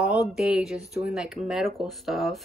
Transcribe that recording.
All day just doing like medical stuff.